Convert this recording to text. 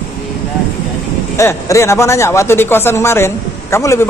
Rian, abang nanya, waktu di kosan kemarin, kamu lebih